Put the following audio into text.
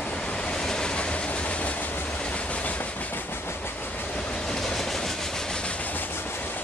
(no speech)